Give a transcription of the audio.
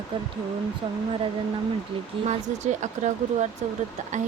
ठेवून स्वामी महाराजांना म्हटले की माझं जे 11 गुरुवारचं व्रत आहे.